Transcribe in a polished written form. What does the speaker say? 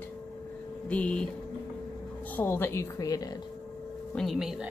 The hole that you created when you made that.